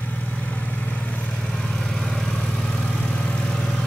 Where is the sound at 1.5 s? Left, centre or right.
Centre.